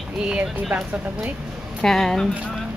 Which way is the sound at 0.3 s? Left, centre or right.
Right.